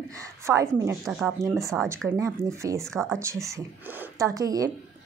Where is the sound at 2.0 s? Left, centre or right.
Centre.